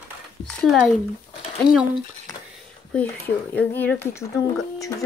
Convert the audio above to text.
슬라임. 안녕. 보십시오. 여기 이렇게 주종.